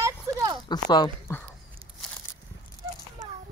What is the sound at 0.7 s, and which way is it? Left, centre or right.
Speech, centre.